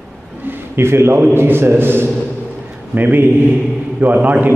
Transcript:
If you love Jesus, maybe you are not.